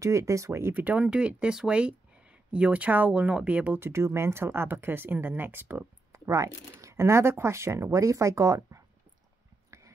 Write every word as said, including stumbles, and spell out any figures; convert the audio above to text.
Do it this way. If you don't do it this way, your child will not be able to do mental abacus in the next book. Right. Another question. What if I got